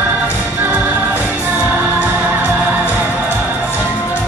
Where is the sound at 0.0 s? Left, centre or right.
Centre.